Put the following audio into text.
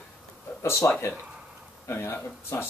A slight headache. I mean, it's not.